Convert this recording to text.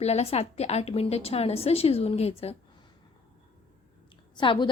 आपल्याला 7 ते 8 मिनटं छान असं शिजवून घ्यायचं. साबुदाणा.